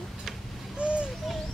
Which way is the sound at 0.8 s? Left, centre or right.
Right.